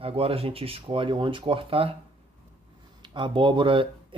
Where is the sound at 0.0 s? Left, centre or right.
Right.